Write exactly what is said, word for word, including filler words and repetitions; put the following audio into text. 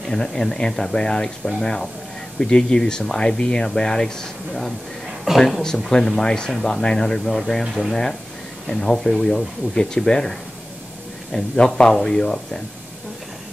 And, and antibiotics by mouth. We did give you some I V antibiotics, um, some clindamycin, about nine hundred milligrams on that, and hopefully we'll, we'll get you better. And they'll follow you up then. Okay.